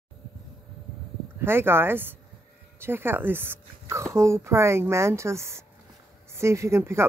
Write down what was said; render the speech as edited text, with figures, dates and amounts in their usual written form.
Hey guys, check out this cool praying mantis. See if you can pick up.